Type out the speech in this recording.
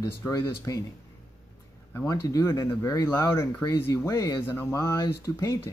Destroy this painting. I want to do it in a very loud and crazy way as an homage to painting.